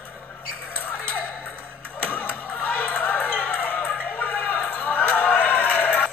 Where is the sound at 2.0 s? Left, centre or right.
Left.